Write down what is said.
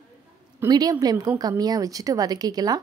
Medium ஃப்ளேமுக்கும் கம்மியாக வச்சுட்டு வதக்கிக்கலாம்.